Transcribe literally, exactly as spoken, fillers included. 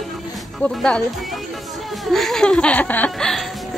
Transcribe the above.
Burdal.